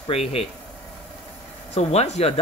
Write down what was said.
Spray head. So once you're